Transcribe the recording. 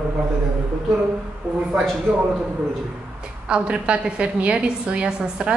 Partea de agricultură, o voi face eu alături de colegii mei. Au dreptate fermierii să iasă în stradă?